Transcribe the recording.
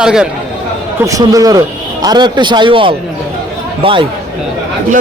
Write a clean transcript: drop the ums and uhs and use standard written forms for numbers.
Target. খুব সুন্দর গরু। আরো একটি সাইওয়াল ভাই। এগুলো।